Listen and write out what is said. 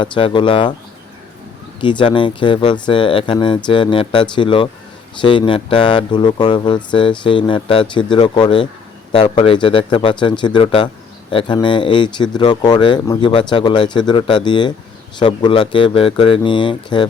বাচ্চাগুলা কি জানে খেয়ে ফেলছে। এখানে যে নেটটা ছিল সেই নেটটা ঢুলো করে ফেলছে, সেই নেটটা ছিদ্র করে তারপরে এই যে দেখতে পাচ্ছেন ছিদ্রটা, এখানে এই ছিদ্র করে মুরগি বাচ্চাগুলা এই ছিদ্রটা দিয়ে সবগুলাকে বের করে নিয়ে খেয়ে।